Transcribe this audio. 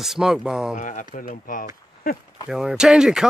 Smoke bomb. All right, I put it on pause. Changing color.